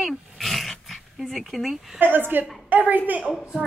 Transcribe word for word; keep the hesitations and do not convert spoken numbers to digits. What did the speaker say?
Is it Kinley? All right, let's get everything. Oh, sorry.